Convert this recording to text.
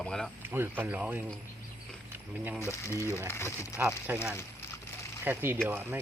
เหมือนกันแล้ว โอ้ย ฟันหลอยัง มันยังแบบดีอยู่ไง ประสิทธิภาพใช้งาน แค่ซี่เดียวอะ ไม่